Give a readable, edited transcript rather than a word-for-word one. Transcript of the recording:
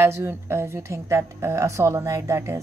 As you think that a solenoid, that is.